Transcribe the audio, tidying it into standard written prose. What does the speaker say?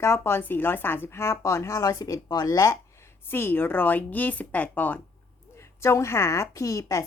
ปอนด์ 435 ปอนด์ 511 ปอนด์ และ 428 ปอนด์ จงหา P